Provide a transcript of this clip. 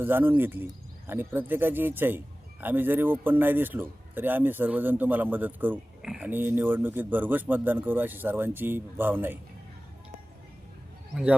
जाणून घेतली आणि प्रत्येकाची इच्छा आहे, आम्ही जरी ओपन नाही दिसलो तरी आम्ही सर्वजण तुम्हाला मदत करू आणि निवडणुकीत भरघोस मतदान करू अशी सर्वांची भावना आहे. म्हणजे.